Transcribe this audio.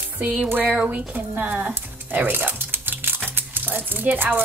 See where we can, there we go. Let's get our